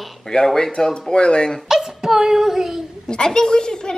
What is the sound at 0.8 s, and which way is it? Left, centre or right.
Speech, centre.